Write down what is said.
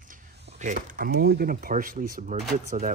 Okay, I'm only gonna partially submerge it so that